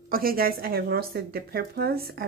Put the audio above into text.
Okay guys, I have roasted the peppers. I